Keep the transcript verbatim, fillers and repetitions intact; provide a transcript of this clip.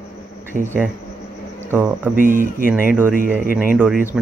ठीक है। तो अभी ये नई डोरी है, ये नई डोरी इसमें।